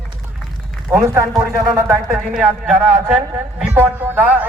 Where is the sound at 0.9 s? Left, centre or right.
Right.